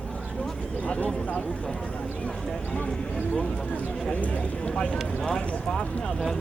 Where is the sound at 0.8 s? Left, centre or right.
Left.